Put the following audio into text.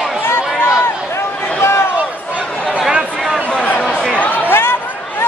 Get up the arm bar, Sophie.